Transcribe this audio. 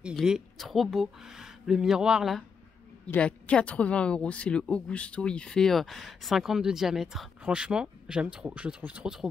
Il est trop beau. Le miroir là, il est à 80 €. C'est le Augusto, il fait 50 de diamètre. Franchement, j'aime trop. Je le trouve trop trop